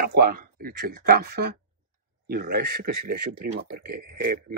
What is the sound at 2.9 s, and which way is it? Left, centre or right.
Speech, right.